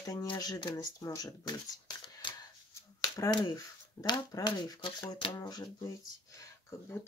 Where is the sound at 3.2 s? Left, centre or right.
Left.